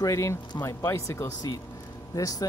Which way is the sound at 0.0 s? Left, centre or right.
Centre.